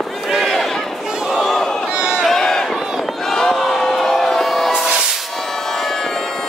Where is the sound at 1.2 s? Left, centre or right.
Centre.